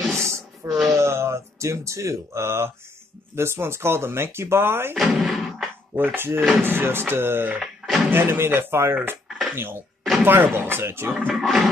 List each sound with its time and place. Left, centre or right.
0.7 s a sound: centre
0.9 s speech: right
4.9 s speech: centre
5.9 s speech: right
7.6 s a sound: centre
8.1 s speech: right
11.3 s speech: centre